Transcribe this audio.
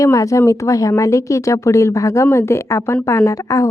माझा मितवा ह्या मालिकेच्या पुढील भागामध्ये आपण पाहणार आहोत.